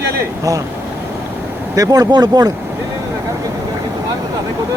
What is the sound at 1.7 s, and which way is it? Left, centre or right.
Speech, right.